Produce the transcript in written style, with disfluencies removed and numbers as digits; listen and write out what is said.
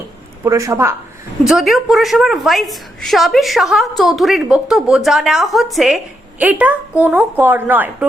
পুরসভা। যদিও পুরসভার ভাইস সাবির সাহা চৌধুরীর বক্তব্য, যা নেওয়া হচ্ছে এটা কোনো কর নয়।